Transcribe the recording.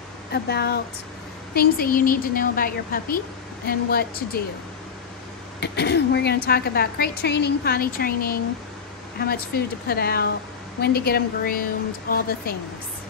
About things that you need to know about your puppy and what to do. We're going to talk about crate training, potty training, how much food to put out, when to get them groomed, all the things.